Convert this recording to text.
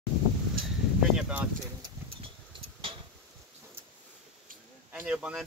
Könnyebben átférünk. Ennél jobban nem.